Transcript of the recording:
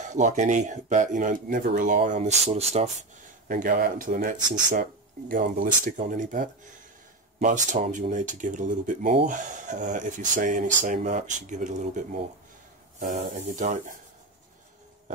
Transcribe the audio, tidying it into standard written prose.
Like any bat, you know, never rely on this sort of stuff and go out into the nets and start going ballistic on any bat. Most times you'll need to give it a little bit more. If you see any seam marks, you give it a little bit more, and you don't.